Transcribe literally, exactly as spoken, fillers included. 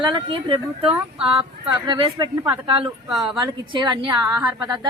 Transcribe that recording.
పిల్లలకి ప్రభుత్వం ఆ, ప- ప్రవేశపెట్టిన పథకాలు, ఆ, వాళ్ళకి ఇచ్చే అన్ని ఆహార పదార్థాలు.